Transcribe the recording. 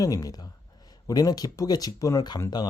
입니다. 우리는 기쁘게 직분을 감당하고.